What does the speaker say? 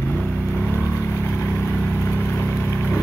(no speech)